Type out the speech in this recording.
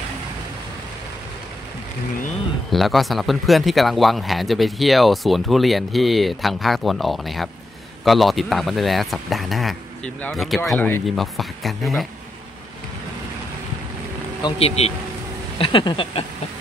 แล้วก็สำหรับเพื่อนๆที่กำลังวางแผนจะไปเที่ยวสวนทุเรียนที่ทางภาคตะวันออกนะครับ ก็รอติดตามกันได้เลยนะสัปดาห์หน้า ชิมแล้ว เดี๋ยวเก็บข้อมูลดีๆมาฝากกันนะฮะ ต้องกินอีก